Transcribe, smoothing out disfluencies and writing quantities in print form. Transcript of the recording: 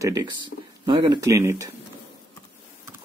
Disk. Now you're going to clean it.